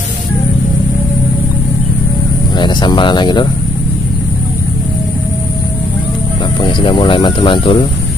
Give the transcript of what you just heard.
Mulai ada sambalan lagi lur. Pelampungnya sudah mulai mantul-mantul.